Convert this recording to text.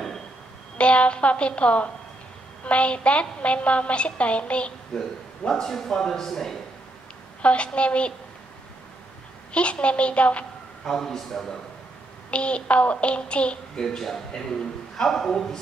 There are four people. My dad, my mom, my sister, and me. Good. What's your father's name? His name is Dong. How do you spell that? Dont. Good job. And how old is